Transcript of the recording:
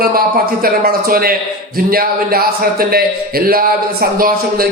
മാപ്പാക്കി തരണം പടച്ചോനെ. ദുന്യാവിന്റെ ആഖിറത്തിന്റെ എല്ലാവിധ സന്തോഷവും.